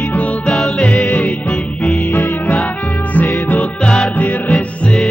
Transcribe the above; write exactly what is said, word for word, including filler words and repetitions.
Da lei divina, cedo ou tarde.